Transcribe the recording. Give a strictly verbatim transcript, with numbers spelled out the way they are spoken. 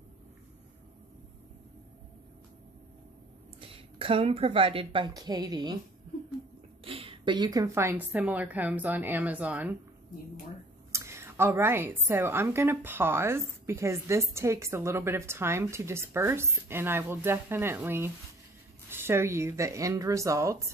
Comb provided by Katie, but you can find similar combs on Amazon. Need more. All right, so I'm gonna pause because this takes a little bit of time to disperse, and I will definitely show you the end result.